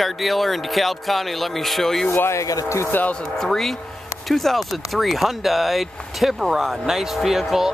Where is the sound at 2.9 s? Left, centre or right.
Left.